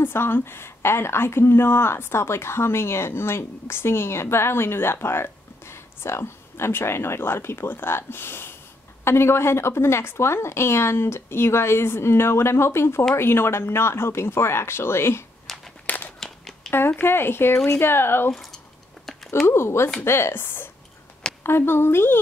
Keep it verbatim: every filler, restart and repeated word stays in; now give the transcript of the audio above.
Song, and I could not stop like humming it and like singing it, but I only knew that part, so I'm sure I annoyed a lot of people with that. I'm gonna go ahead and open the next one, and you guys know what I'm hoping for. You know what I'm not hoping for, actually. Okay, here we go. Ooh, what's this? I believe